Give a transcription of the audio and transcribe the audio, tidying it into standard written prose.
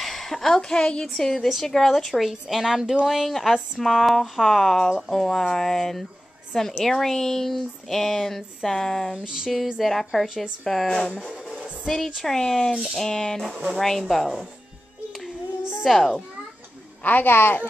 Okay, YouTube, this your girl Latrice, and I'm doing a small haul on some earrings and some shoes that I purchased from Cititrend and Rainbow. So, I got